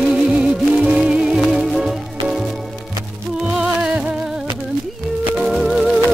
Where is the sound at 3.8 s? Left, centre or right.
Right.